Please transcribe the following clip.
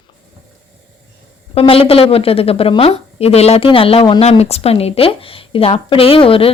இப்போ மல்லித்தழை போட்டதுக்கப்புறமா இது எல்லாத்தையும் நல்லா ஒன்றா மிக்ஸ் பண்ணிவிட்டு இது அப்படியே ஒரு